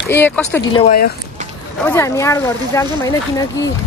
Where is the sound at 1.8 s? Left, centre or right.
Centre.